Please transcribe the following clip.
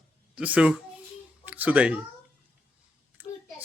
શું શું થઈ?